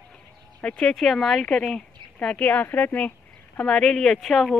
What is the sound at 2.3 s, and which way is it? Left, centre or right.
Speech, left.